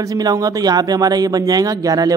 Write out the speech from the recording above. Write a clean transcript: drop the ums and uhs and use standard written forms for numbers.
से मिलाऊंगा तो यहाँ पे हमारा ये बन जाएगा 11 लेवल।